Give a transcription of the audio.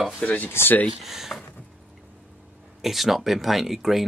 Off, because as you can see, it's not been painted green.